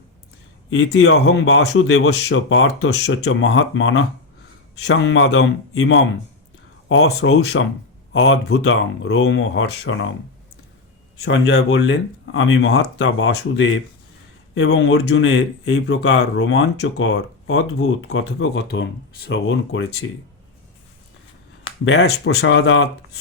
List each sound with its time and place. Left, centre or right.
0.7 s speech: left
7.6 s speech: left
11.2 s speech: left
21.8 s speech: left